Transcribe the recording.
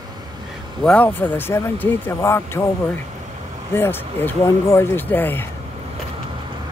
Well, for the 17th of October, this is one gorgeous day.